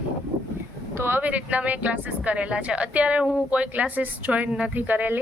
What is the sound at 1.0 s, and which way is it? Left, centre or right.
Speech, right.